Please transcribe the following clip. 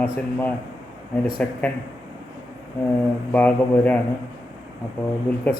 Cinema അതിന്റെ second ഭാഗം വരാണ്. അപ്പോൾ ദുൽഖർ.